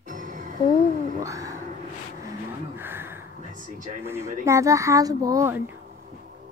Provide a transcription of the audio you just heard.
Oh. Let's see, Jane, when you're ready. Never has won.